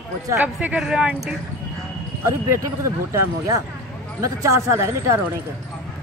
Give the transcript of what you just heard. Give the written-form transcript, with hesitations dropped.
पोछा। कब से कर रहे हो आंटी? अरे बेटे को तो बहुत टाइम हो गया, मैं तो 4 साल रह गए रिटायर होने के।